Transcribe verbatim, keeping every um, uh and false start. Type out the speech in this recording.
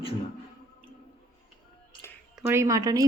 কিছু না। তোমার এই মাটনেই।